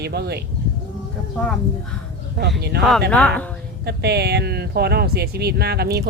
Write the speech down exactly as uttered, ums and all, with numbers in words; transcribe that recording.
อยู่บ่เอ่ย ก็พร้อมอยู่ พร้อมอยู่เนาะ พร้อมเนาะ แต่ว่าก็แต่อันพอน้องเสียชีวิตมาก็มี